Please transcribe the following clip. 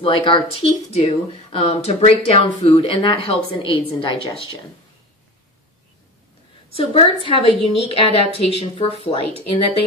like our teeth do, to break down food, and that helps and aids in digestion. So birds have a unique adaptation for flight in that they